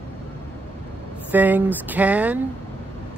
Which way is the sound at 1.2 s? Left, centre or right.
Centre.